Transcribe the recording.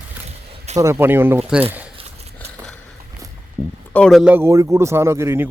കുറേ പണിയുണ്ട് മുത്തേ. അവിടെ എല്ലാ കോഴിക്കോട് സാധനമൊക്കെ ഇനി.